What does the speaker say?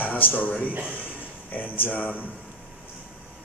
Past already, and.